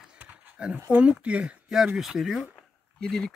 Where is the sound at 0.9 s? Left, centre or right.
Centre.